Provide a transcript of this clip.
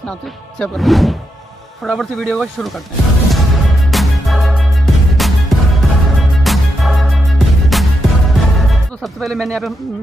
नाम से सेव कर लेता हूँ। फटाफट से वीडियो को शुरू करते हैं। तो सबसे पहले मैंने यहाँ पे